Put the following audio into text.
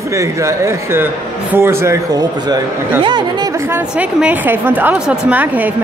Vereniging daar erg voor zijn, geholpen zijn. En gaan Ja, nee, we gaan het zeker meegeven. Want alles wat te maken heeft